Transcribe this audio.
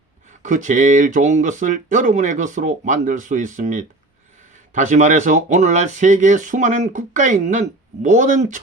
그 제일 좋은 것을 여러분의 것으로 만들 수 있습니다. 다시 말해서 오늘날 세계 수많은 국가에 있는 모든